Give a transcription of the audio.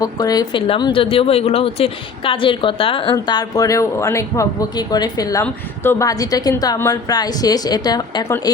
করে ফেললাম, যদিও এগুলো হচ্ছে কাজের কথা, তারপরেও অনেক ভকভকি করে ফেললাম। তো ভাজিটা কিন্তু আমার প্রায় শেষ। এটা এখন।